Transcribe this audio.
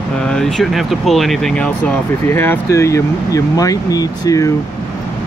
You shouldn't have to pull anything else off. If you have to, you might need to